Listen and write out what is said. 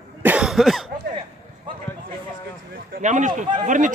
Няма нищо. Върни.